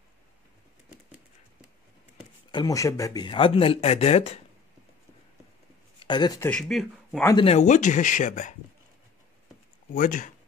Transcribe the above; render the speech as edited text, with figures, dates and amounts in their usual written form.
المشبه به. عندنا الأداة، أداة التشبيه، وعندنا وجه الشبه، وجه.